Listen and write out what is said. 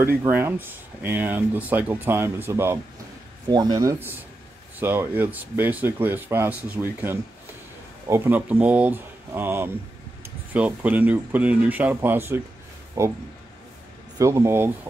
30 grams, and the cycle time is about 4 minutes. So it's basically as fast as we can open up the mold, put in a new shot of plastic, fill the mold,